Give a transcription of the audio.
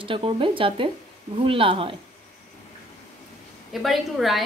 চেষ্টা করবে যাতে ভুল না হয়। এবার একটু।